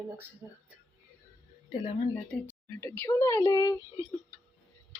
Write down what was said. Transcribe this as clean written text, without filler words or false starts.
लक्ष त्याला म्हणलं ते घेऊन आले.